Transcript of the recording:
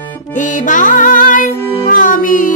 এবার আমি।